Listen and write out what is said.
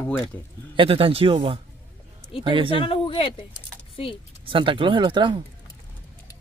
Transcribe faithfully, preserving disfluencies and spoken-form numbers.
Juguete. Esto es tan chivo, pa. ¿Y te gustaron los juguetes? Sí. Santa Claus se los trajo.